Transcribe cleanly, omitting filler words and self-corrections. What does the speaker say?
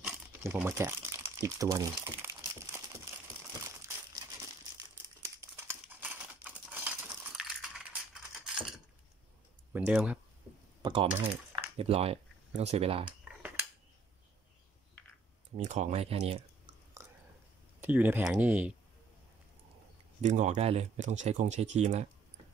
เดี๋ยวผมมาแกะอีกตัวหนึ่ง เหมือนเดิมครับ ประกอบมาให้เรียบร้อยไม่ต้องเสียเวลา มีของมาให้แค่นี้ ที่อยู่ในแผงนี่ ดึงออกได้เลยไม่ต้องใช้ครีมแล้ว